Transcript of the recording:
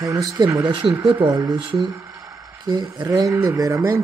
È uno schermo da 5 pollici che rende veramente